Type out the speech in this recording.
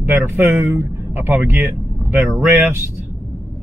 Better food. I'll probably get better rest.